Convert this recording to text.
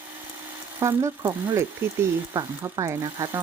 ความลึกของเหล็กที่ตีฝังเข้าไปนะคะต้อง